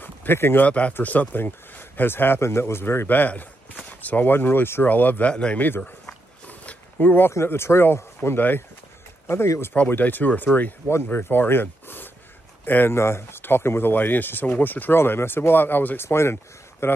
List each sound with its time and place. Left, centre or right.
0.0 s a sound: left
0.7 s speech: left
3.1 s speech: left
5.3 s speech: centre
5.8 s a sound: centre
7.4 s speech: left
9.8 s speech: left
12.9 s speech: left
16.1 s speech: left